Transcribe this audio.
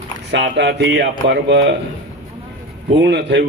સાતાથી આ પર્વ પૂર્ણ થયું.